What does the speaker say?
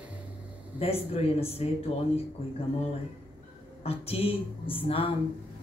Bezbroj je na svetu onih koji ga mole, a ti, znam,